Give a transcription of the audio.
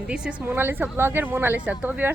This is Monalisa ব্লগের Mona Lisa. তো viewers,